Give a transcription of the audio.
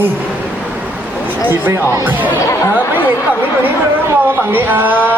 คิดไม่ออก เออไม่เห็นฝั่งนี้ฝั่งนี้ไม่ต้องมองมาฝั่งนี้เออ